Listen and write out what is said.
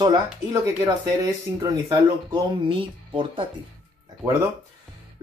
Y lo que quiero hacer es sincronizarlo con mi portátil, ¿de acuerdo?